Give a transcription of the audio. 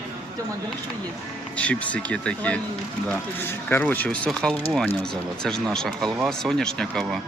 Тьома, диви, що є. Чипсики такі. Да. Короче, ось халву Аня взяла. Це ж наша халва соняшникова.